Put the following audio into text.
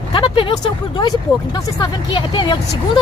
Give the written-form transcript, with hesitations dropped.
Cada pneu saiu por dois e pouco. Então vocês estão vendo que é pneu de segunda